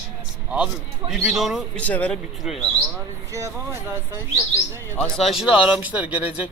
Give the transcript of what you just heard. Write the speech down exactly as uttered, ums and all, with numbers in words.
Abi bir bidonu bir sefere bitiriyor yani. Ona biz bir şey yapamayız. Asayiş yapacağız. Asayişi de aramışlar, gelecek.